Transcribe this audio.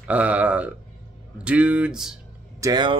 Dudes down.